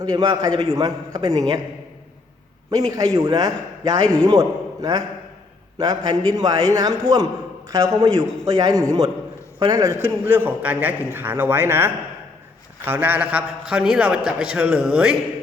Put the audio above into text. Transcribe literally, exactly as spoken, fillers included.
นักเรียนว่าใครจะไปอยู่มั้งถ้าเป็นอย่างเงี้ย ไม่มีใครอยู่นะ ย้ายหนีหมดนะ นะแผ่นดินไหวน้ำท่วมใครเข้ามาอยู่ก็ย้ายหนีหมด เพราะฉะนั้นเราจะขึ้นเรื่องของการย้ายถิ่นฐานเอาไว้นะ คราวหน้านะครับ คราวนี้เราจะไปเฉลย